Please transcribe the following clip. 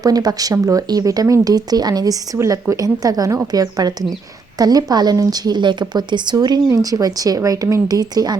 పక్షంలో ఈ vitamin D3 అనేది శిశువులకు ఎంతగానో ఉపయోగపడుతుంది. తల్లి పాల నుంచి లేకపోతే సూర్యుని నుంచి వచ్చే వైటమిన్ D3.